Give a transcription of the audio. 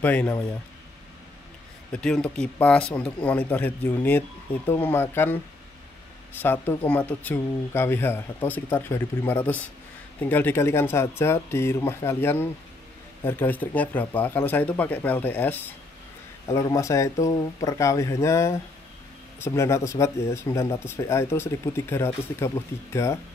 Namanya. Jadi untuk kipas, untuk monitor head unit itu memakan 1,7 kWh atau sekitar 2.500. Tinggal dikalikan saja di rumah kalian harga listriknya berapa. Kalau saya itu pakai PLTS. Kalau rumah saya itu per kWh-nya 900 watt ya, 900 VA itu 1333.